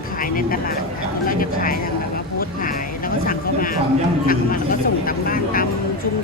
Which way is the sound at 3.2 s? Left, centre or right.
Left.